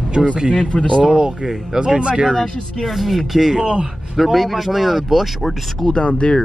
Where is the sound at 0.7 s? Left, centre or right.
Left.